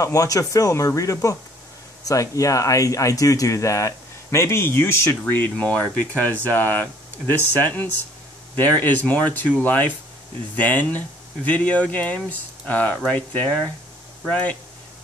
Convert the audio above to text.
Watch a film or read a book. It's like, yeah, I do that. Maybe you should read more, because this sentence, there is more to life than video games, right there, right?